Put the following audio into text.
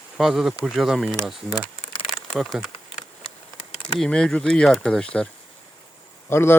Fazla da kurcalamayayım aslında. Bakın. İyi, mevcudu iyi arkadaşlar. Arılar.